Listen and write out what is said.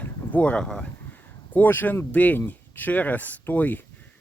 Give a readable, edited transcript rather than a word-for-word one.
Ворога. Кожен день через той